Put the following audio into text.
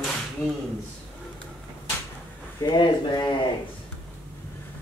Jeans. Jazz Max.